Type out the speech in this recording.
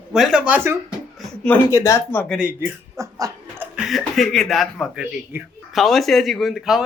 બોલ તો પાછું. મન કે દાંતમાં કરી ગયું, કે દાંતમાં કરી ગયું. ખાવો છે હજી ગુંદ ખાવો?